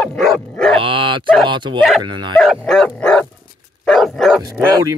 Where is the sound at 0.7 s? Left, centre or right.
Right.